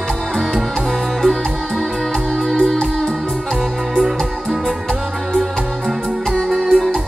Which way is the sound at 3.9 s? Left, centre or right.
Centre.